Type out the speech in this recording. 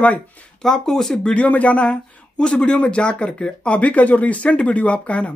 भाई। तो आपको उसी वीडियो में जाना है, उस वीडियो में जा करके अभी का जो रिसेंट वीडियो आपका है ना,